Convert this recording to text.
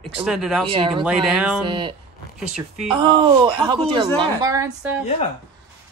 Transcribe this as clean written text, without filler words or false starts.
Extend it out so you can lay down. Just your feet. How Oh, help with your cool is that? lumbar and stuff? Yeah.